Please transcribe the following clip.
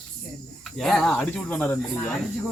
ஏன் அடிச்சு விட்டு வந்தாரு?